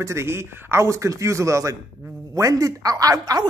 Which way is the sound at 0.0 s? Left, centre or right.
Right.